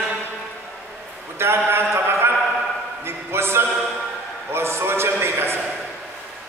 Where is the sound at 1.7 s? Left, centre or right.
Right.